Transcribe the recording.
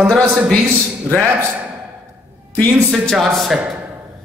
15 से 20 रैप्स, 3 से 4 सेट।